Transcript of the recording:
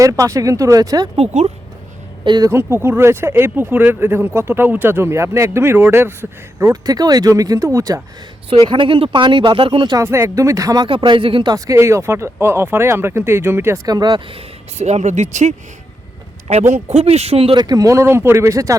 এর পাশে কিন্তু রয়েছে পুকুর। এই যে দেখুন পুকুর রয়েছে। এই পুকুরের দেখুন কতটা উঁচা জমি, আপনি একদমই রোড থেকেও এই জমি কিন্তু উঁচা। সো এখানে কিন্তু পানি বাঁধার কোনো চান্স নেই। একদমই ধামাকা প্রাইজে কিন্তু আজকে এই অফারে আমরা কিন্তু এই জমিটি আজকে আমরা দিচ্ছি এবং খুবই সুন্দর একটি মনোরম পরিবেশে।